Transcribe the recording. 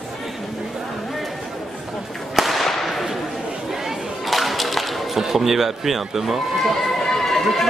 Son premier appui est un peu mort.